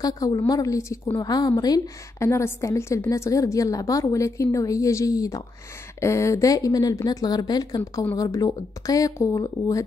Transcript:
كاكاو المر اللي تيكونوا عامرين. أنا راه استعملت البنات غير ديال العبار، ولكن نوعية جيدة. دائما البنات الغربال كنبقاو نغربلو الدقيق. وهذا.